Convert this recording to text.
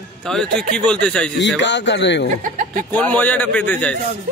তাহলে তুই কি বলতে চাইছিস এবার? क्या कर रहे हो? তুই কোন মজাটা পেতে চাইছিস?